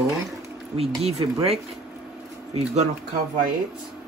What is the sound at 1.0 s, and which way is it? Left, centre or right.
Speech, right.